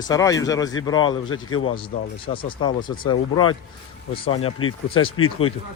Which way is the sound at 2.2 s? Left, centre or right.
Centre.